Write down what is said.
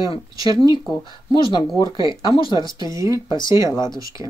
Чернику можно горкой, а можно распределить по всей оладушке.